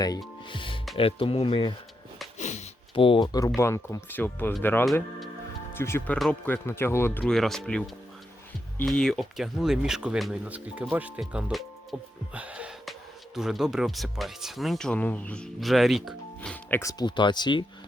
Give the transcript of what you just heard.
Неї. Тому ми по рубанкам все поздирали цю всю переробку, як натягували другий раз плівку. І обтягнули мішковиною, наскільки бачите, яка дуже добре обсипається. Ну нічого, ну вже рік експлуатації.